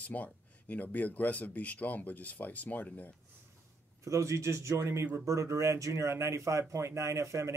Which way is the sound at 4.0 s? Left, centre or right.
Right.